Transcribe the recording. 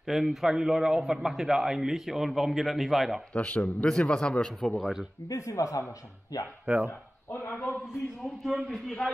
Dann fragen die Leute auch, was macht ihr da eigentlich und warum geht das nicht weiter? Das stimmt. Ein bisschen was haben wir schon vorbereitet. Ein bisschen was haben wir schon, ja. Ja. Und ansonsten, siehst du, türmen sich die Reihen.